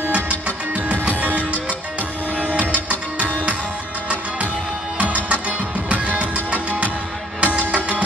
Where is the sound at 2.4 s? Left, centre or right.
Right.